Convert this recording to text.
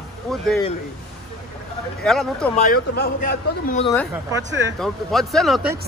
O dele, ela não tomar e eu tomar, eu vou ganhar todo mundo, né? Pode ser. Então, pode ser não, tem que